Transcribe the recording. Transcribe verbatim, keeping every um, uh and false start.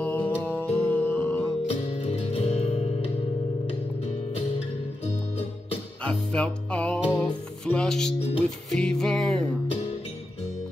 I felt all flushed with fever.